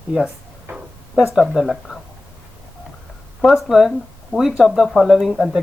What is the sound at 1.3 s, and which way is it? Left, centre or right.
Speech, centre.